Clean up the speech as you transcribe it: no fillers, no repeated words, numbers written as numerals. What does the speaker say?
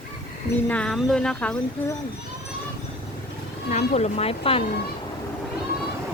มีน้ำด้วยนะคะเพื่อนๆ น้ำผลไม้ปั่น